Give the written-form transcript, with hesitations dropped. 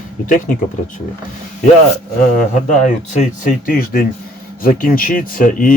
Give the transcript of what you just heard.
І техніка працює. Я гадаю, цей тиждень закінчиться і.